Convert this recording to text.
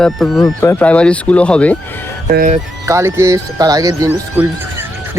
Primary স্কুলও হবে। কালকে তার আগের দিন স্কুল।